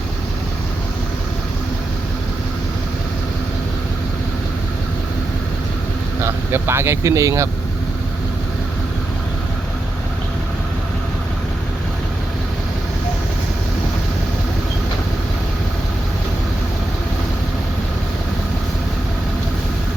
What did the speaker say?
อ่ะเดี๋ยวป๋าแกขึ้นเองครับ